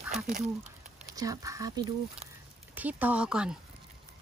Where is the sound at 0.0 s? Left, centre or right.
Centre.